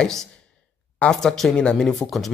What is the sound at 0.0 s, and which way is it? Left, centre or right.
Speech, centre.